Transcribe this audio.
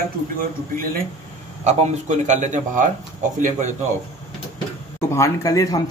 Toothpick और toothpick ले लें। अब हम इसको निकाल लेते हैं बाहर और फ्लेम कर देते हैं ऑफ। तो बाहर निकाल लिए हम।